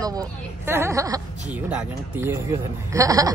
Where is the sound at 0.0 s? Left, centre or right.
Centre.